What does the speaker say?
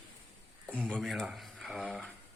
कुंभमेळा हा.